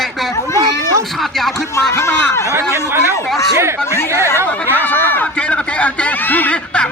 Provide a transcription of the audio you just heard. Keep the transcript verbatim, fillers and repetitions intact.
โดงวิ่งชาติยาวขึ้นมาข้างหน้าแล้วลูกนี้บอลสู้กันที่แล้วก็ทางสำหรับเจแล้วก็เจอันเจลูกนี้แต่